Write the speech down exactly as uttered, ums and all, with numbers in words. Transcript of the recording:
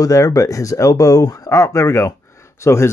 There, but his elbow, oh, there we go. So his